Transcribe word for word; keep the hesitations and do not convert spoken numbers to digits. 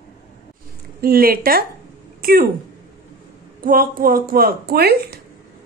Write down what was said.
Letter Q. Qu, qu, qu, quilt.